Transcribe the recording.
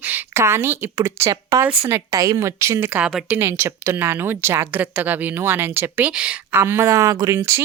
కానీ ఇప్పుడు చెప్పాల్సిన టైం వచ్చింది కాబట్టి నేను చెప్తున్నాను, జాగ్రత్తగా విను అని చెప్పి అమ్మ గురించి.